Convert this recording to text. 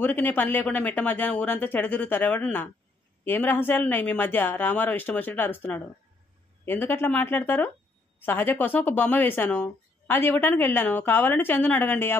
ఊరికి నీ పని లేకుండా మిట్ట మధ్యాహ్నం ఊరంతా చెడదిరుగుతారు ఎవడన్నా? ఏం రహస్యాలున్నాయి మీ మధ్య? రామారావు ఇష్టం వచ్చినట్టు అరుస్తున్నాడు. ఎందుకట్లా మాట్లాడతారు? సహజ కోసం ఒక బొమ్మ వేశాను, అది ఇవ్వటానికి వెళ్ళాను. కావాలంటే చందును అడగండి. ఆ